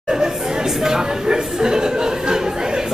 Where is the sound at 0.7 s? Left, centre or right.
Centre.